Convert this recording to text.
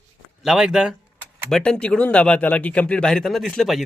लावा एकदा बटन, तिकडून दाबा त्याला की कंप्लीट बाहेर त्यांना दिसलं पाहिजे.